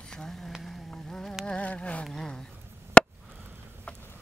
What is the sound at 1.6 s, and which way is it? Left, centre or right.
Insect, left.